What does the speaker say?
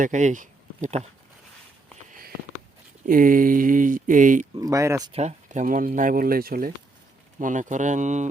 দেখা এই এটা এই এই ভাইরাসটা তেমন নাই বললেই চলে। মনে করেন।